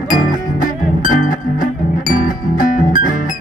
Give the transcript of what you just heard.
(no speech)